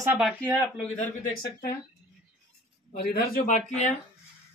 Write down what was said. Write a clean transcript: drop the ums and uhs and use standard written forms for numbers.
सा बाकी है, आप लोग इधर भी देख सकते हैं। और इधर जो बाकी है।